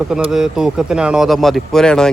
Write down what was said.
കൊടുക്കുന്നത് തൂക്കത്തിനാണോ അതോ മതിപ്പുരയാണോ?